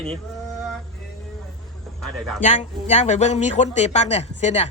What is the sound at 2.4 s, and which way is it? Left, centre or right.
Speech, left.